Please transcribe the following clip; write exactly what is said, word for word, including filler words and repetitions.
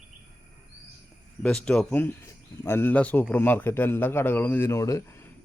Bus സ്റ്റോപ്പും നല്ല super market, എല്ലാ കടകളും ഇതിനോട്.